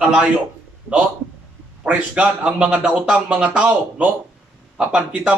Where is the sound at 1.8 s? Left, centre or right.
Right.